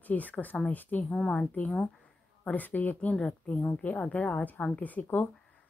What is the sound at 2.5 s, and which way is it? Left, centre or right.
A woman's voice, left.